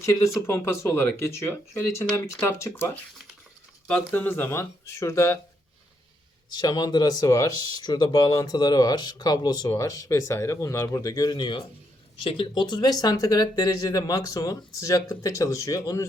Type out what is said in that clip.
Kirli su pompası olarak geçiyor. Şöyle içinden bir kitapçık var. Baktığımız zaman şurada şamandırası var. Şurada bağlantıları var. Kablosu var vesaire. Bunlar burada görünüyor. Şekil 35 santigrat derecede maksimum sıcaklıkta çalışıyor. Onun